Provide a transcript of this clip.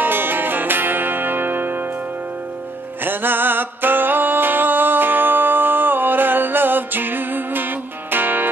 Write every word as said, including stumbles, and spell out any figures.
And I thought I loved you.